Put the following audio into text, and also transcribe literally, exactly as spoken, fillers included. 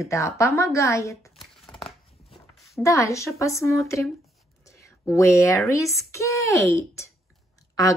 Помогает. Дальше посмотрим. Where is Kate? А.